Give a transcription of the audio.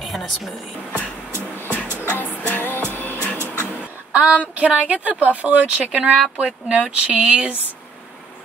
And a smoothie. Can I get the buffalo chicken wrap with no cheese?